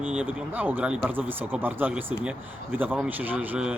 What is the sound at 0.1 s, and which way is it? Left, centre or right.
Speech, centre.